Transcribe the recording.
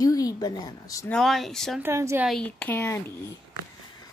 You eat bananas. No, sometimes I eat candy.